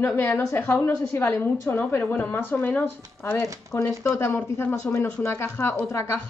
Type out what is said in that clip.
No, mira, no sé, Jaun no sé si vale mucho, ¿no? Pero bueno, más o menos, a ver, con esto te amortizas más o menos una caja, otra caja.